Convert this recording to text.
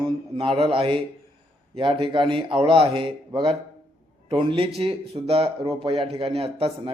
नारळ आहे, या ठिकाणी आवळा आहे. बघा, तोंडलीची सुद्धा रोपं या ठिकाणी आत्ताच.